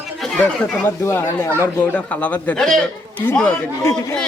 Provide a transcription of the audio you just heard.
দোস্ত, তোমার দোয়া হলে আমার বউটা ফালাবার দিচ্ছিল, কি দোয়া করলে?